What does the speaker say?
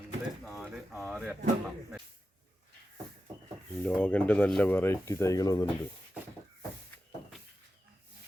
2, 4, 6, 8 എണ്ണം. ലോകന്റെ നല്ല വെറൈറ്റി തൈകൾ വന്നിട്ടുണ്ട്.